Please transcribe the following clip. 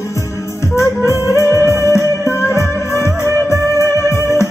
उतरे तो रह गए।